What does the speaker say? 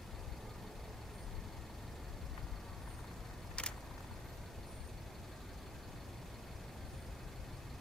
(no speech)